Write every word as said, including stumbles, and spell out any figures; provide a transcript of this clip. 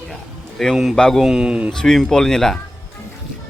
Yan. Ito yung bagong swimming pool nila.